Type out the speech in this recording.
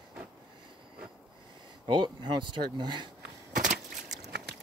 Oh, now it's starting to.